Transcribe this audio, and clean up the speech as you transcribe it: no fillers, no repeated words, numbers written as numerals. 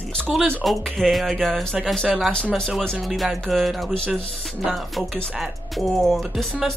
School is okay, I guess. Like I said, last semester wasn't really that good. I was just not focused at all. But this semester